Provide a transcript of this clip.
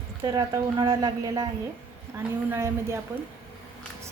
तर आता उन्हाळा लागलेला आहे आणि उन्हाळ्यामध्ये आपण.